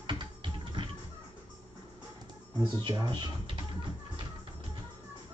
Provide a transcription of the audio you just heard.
And this is Josh.